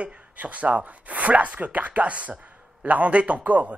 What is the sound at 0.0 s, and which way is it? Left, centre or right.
Speech, right.